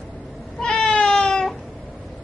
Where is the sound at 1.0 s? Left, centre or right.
Centre.